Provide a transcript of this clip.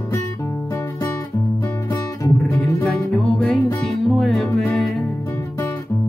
Corría el año 29.